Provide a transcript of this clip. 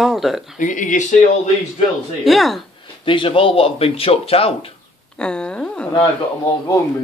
Called it. You see all these drills here? Yeah. These have all what have been chucked out. Oh. And I've got them all going.